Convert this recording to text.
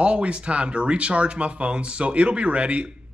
Always time to recharge my phone so it'll be ready.